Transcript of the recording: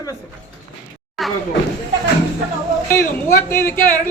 35ಕ್ಕೆ 2.